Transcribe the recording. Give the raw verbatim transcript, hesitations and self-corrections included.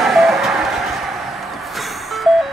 (no speech)